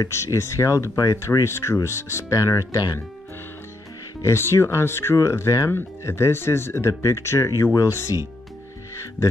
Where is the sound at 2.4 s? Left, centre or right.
Left.